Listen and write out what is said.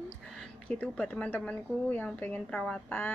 Gitu buat teman-temanku yang pengen perawatan.